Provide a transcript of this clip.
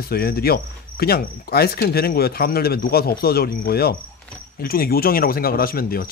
얘네들이요. 그냥 아이스크림 되는 거예요. 다음날 되면 녹아서 없어져 버린 거예요. 일종의 요정이라고 생각을 하시면 돼요.